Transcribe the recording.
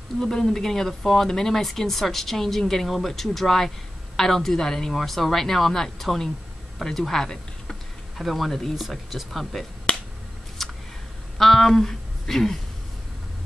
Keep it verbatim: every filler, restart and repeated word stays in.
A little bit in the beginning of the fall. The minute my skin starts changing, getting a little bit too dry, I don't do that anymore. So right now I'm not toning, but I do have it. I have one of these so I could just pump it. Um,